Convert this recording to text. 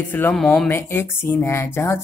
Film mom में एक scene है जहां।